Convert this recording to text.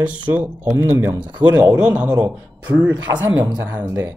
수 없는 명사. 그거는 어려운 단어로 불가산 명사를 하는데.